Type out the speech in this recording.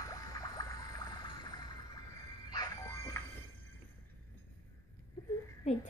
Okay, I